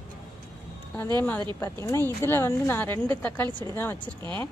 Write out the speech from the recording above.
அதே மாதிரி பார்த்திங்கன்னா இதில் வந்து நான் 2 தக்காளி செடி தான் வச்சுருக்கேன்.